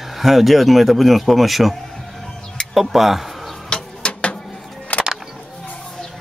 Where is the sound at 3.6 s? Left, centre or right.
Left.